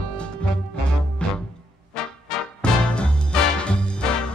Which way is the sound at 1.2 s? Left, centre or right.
Left.